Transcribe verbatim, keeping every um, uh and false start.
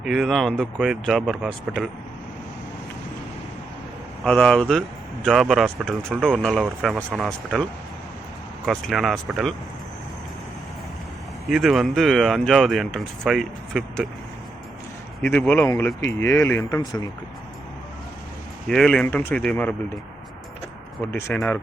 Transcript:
இதுதான் வந்து Kuwait Jaber hospital. அதாவது ஜாபர் ஹாஸ்பிட்டல்னு சொல்லிட்டு ஒரு நல்ல ஒரு ஃபேமஸான ஹாஸ்பிட்டல், காஸ்ட்லியான ஹாஸ்பிட்டல். இது வந்து அஞ்சாவது entrance, five fifth. இது போல் உங்களுக்கு ஏழு என்ட்ரன்ஸ் இருக்குது. ஏழு என்ட்ரன்ஸும் இதே மாதிரி பில்டிங் ஒரு டிசைனாக இருக்கும்.